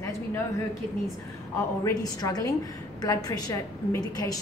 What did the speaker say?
As we know, her kidneys are already struggling. Blood pressure medication.